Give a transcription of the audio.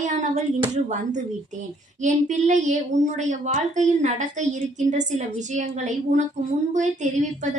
தாயானவள் இன்று வந்துவிட்டேன். என் பிள்ளையே, உன்னுடைய வாழ்க்கையில் நடக்க இருக்கின்ற சில விஷயங்களை உனக்கு முன்பே தெரிவிப்பதற்காக.